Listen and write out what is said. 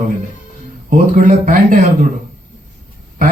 ಹೋಗಿದ್ದೆ. ಹೋದ ಕೂಡಲೇ ಪ್ಯಾಂಟೇ ಹರಿದ್ಬಿಡು.